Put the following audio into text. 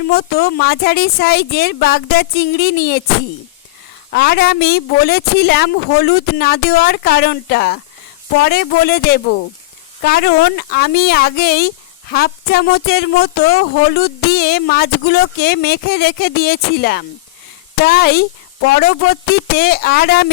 মতো মাঝারি সাইজের বাগদা চিংড়ি নিয়েছি। আর আমি বলেছিলাম হলুদ না দেওয়ার কারণটা পরে বলে দেব, কারণ আমি আগেই হাফ চামচের মতো হলুদ দিয়ে মাছগুলোকে মেখে রেখে দিয়েছিলাম, তাই পরবর্তীতে আর আমি।